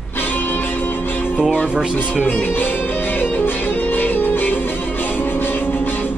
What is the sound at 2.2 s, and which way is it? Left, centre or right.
Music, left.